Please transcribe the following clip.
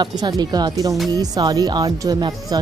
आपके साथ लेकर आती रहूँगी। सारी आर्ट जो है मैं आपके साथ।